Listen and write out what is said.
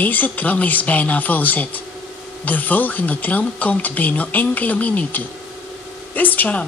Deze tram is bijna volzet. De volgende tram komt binnen enkele minuten. This tram.